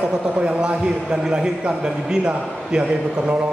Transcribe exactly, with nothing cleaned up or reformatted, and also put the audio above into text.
Tokoh-tokoh yang lahir dan dilahirkan dan dibina di H K B P Kernolong.